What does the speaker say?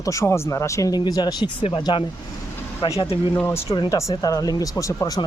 সহজ না। Russian language যারা শিখছে বা জানে, রাশিয়াতে বিভিন্ন স্টুডেন্ট আছে তারা ল্যাঙ্গুয়েজ কোর্সে পড়াশোনা।